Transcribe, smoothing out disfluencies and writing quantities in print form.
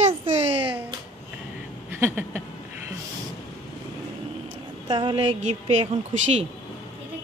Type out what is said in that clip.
আছে। তাহলে গিফট পেয়ে এখন খুশি?